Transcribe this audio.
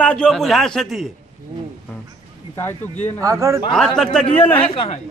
जो बुझाए से दिए। अगर आज तक ये नहीं।